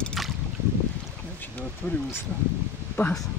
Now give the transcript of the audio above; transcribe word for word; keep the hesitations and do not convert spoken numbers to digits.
Neće da otvori usta. Pa.